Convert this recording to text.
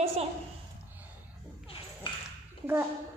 से।